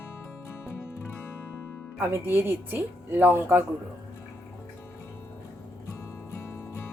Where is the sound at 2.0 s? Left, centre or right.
Right.